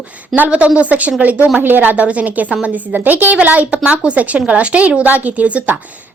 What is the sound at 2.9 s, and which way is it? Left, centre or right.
A woman's voice, right.